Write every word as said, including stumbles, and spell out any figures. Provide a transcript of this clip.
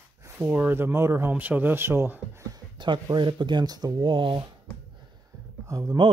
for the motorhome, so this will tuck right up against the wall of the motor.